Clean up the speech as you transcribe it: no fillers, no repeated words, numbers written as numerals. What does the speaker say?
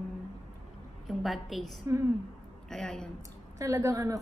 Yung bad taste. Kaya yun. Talagang ano,